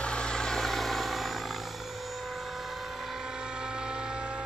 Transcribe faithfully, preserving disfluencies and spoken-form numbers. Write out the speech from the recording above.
(no speech)